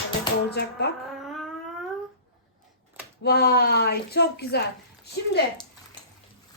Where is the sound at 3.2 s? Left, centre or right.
Left.